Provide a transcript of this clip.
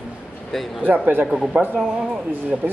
O sea, pese a que ocupas trabajo, y si se